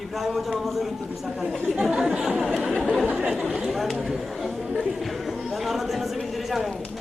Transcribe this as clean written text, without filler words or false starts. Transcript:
İbrahim Hoca namaza götürdü Sakarya. Ben aradığınızı bildireceğim yenge.